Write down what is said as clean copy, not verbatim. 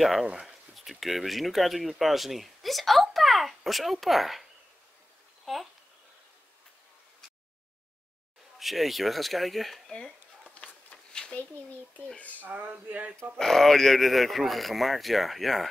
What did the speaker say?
Ja, natuurlijk, we zien elkaar natuurlijk met Pasen niet. Dit is opa. Oh, is opa. Hè? Jeetje, we gaan eens kijken. Huh? Ik weet niet wie het is. Oh, die heeft papa. Oh, die heeft het vroeger gemaakt, ja. Ja.